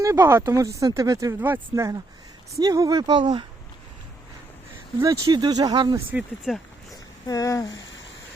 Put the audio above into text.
Небагато, може, сантиметрів 20, мабуть. Снігу випало. Вночі дуже гарно світиться.